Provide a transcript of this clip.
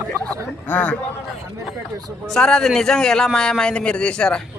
Sir, అది నిజంగా ఎలా మాయమైంది మీరు తీసారా?